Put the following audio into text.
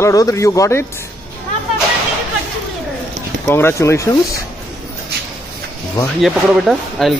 Hello Rudra, you got it? Congratulations. वाह, ये पकड़ो बेटा, I.